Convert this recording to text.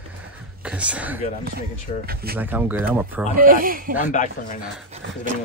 Cause I'm good. I'm just making sure. He's like, I'm good. I'm a pro. I'm back right now.